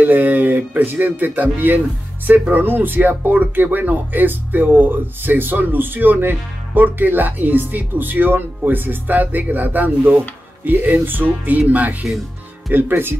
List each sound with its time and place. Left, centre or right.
0.0 s speech: right
12.7 s speech: right